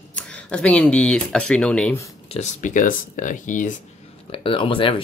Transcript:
Let's bring in the Astri No Name, just because he's like almost every